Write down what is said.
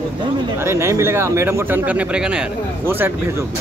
अरे नहीं मिलेगा, मैडम को टर्न करने पड़ेगा ना यार, वो साइड भेजो।